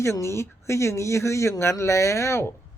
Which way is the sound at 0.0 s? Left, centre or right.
Left.